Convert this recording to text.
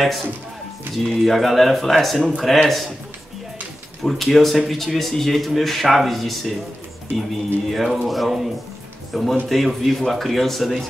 De a galera falar: "Ah, você não cresce." Porque eu sempre tive esse jeito meio Chaves de ser. E eu mantenho vivo a criança dentro.